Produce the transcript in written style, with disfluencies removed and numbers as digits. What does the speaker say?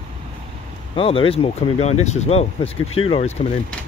Oh, there is more coming behind this as well. There's a few lorries coming in.